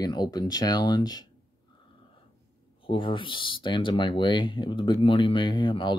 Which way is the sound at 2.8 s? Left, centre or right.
Centre.